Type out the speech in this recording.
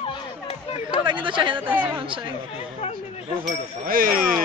Chyba tak nie dociągnie na ten dzwonczek. Rozwaj to. Ej!